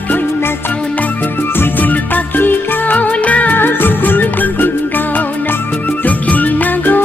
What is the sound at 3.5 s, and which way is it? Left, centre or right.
Music, left.